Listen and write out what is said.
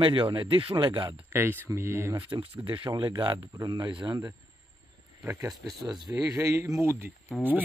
Melhor, né? Deixa um legado. É isso mesmo. Nós temos que deixar um legado por onde nós anda, para que as pessoas vejam e mudem.